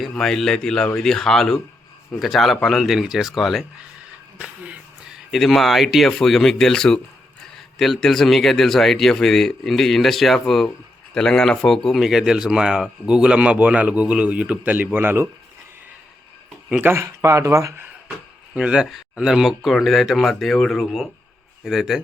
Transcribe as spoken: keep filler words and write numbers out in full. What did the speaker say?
మా ఇల్లు అయితే ఇలా, ఇది హాలు. ఇంకా చాలా పని ఉంది దీనికి చేసుకోవాలి. ఇది మా ఐటీఎఫ్. ఇక మీకు తెలుసు, తెల్ తెలుసు మీకే తెలుసు ఐటీఎఫ్. ఇది ఇండి industry of Telangana folk, మీకే తెలుసు. మా గూగుల్ అమ్మ బోనాలు, గూగుల్ యూట్యూబ్ తల్లి బోనాలు. ఇంకా పాటువా ఇదే అందరు మొక్కుకోండి. ఇదైతే మా దేవుడి రూము ఇదైతే.